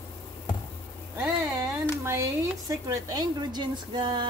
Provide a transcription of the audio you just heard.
And my secret ingredients, guys.